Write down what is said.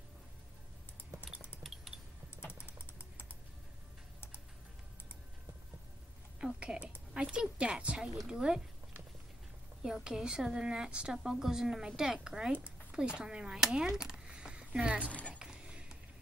Okay, I think that's how you do it. Yeah, okay, so then that stuff all goes into my deck, right? Please tell me my hand. No, that's my deck.